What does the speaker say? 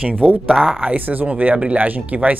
Voltar, aí vocês vão ver a brilhagem que vai